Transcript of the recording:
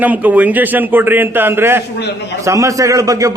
ನಮ್ಗೆ ಇಂಜೆಕ್ಷನ್ ಕೊಡ್ರಿ ಅಂತ ಅಂದ್ರೆ ಸಮಸ್ಯೆಗಳ ಬಗ್ಗೆ.